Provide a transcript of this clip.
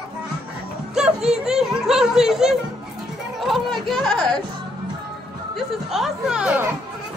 Go, Zizi! Go, Zizi! Oh my gosh! This is awesome!